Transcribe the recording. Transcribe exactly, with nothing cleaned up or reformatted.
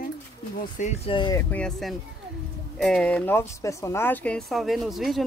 Vocês é, conhecendo é, novos personagens que a gente só vê nos vídeos.